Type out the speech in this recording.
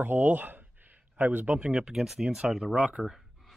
Hole, I was bumping up against the inside of the rocker.